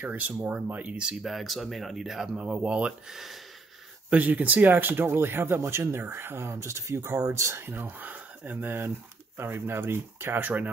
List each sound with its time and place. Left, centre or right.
0.0 s speech: right
1.2 s speech: centre
3.1 s speech: centre
4.1 s speech: right